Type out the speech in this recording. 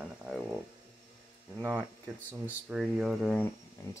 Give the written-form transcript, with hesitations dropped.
And I will not get some spray deodorant and